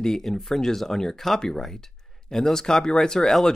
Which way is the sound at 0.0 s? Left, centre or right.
Centre.